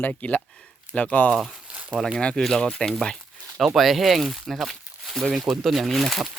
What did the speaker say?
ได้กินละ แล้วก็พอหลังจากนั้นคือเราก็แต่งใบ เราปล่อยให้แห้งนะครับบริเวณโคนต้นอย่างนี้นะครับ